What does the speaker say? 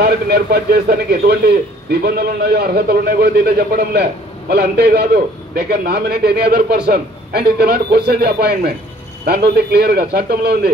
అథారిటీని ఏర్పాటు చేస్తానికి ఎటువంటి నిబంధనలు ఉన్నాయో, అర్హతలు ఉన్నాయో కూడా దీంట్లో చెప్పడం లే. మళ్ళీ అంతేకాదు, they can nominate any other person and you cannot question the appointment. దాంట్లో ఉంది క్లియర్ గా చట్టంలో ఉంది.